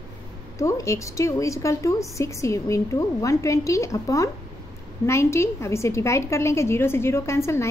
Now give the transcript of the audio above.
तो XT equal to 6 into 120 upon 90। अब इसे डिवाइड कर लेंगे, 0 से 0 कैंसिल, 9।